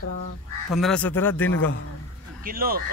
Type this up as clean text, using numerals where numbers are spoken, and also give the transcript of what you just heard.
15-17 दिन का। किलो।